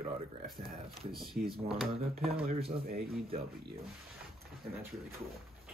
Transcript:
Autograph to have because he's one of the pillars of AEW, and that's really cool.